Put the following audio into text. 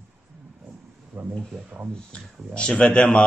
Armamenti atomici, nucleari. Și vedem.